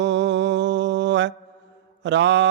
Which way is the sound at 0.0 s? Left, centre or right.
Right.